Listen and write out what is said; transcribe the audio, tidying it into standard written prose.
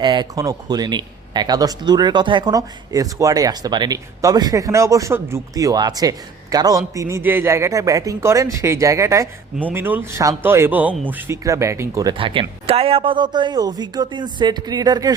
এখনও খুলেনি। একাদশ তো দূরের কথা, এখনও স্কোয়াডে আসতে পারেনি। তবে সেখানে অবশ্য যুক্তিও আছে, কারণ তিনি যে জায়গাটায় ব্যাটিং করেন সেই জায়গাটায় মুমিনুল, শান্ত এবং মুশফিকরা ব্যাটিং করে থাকেন। তাই আপাতত এই অভিজ্ঞ তিন সেট ক্রিকেটারকে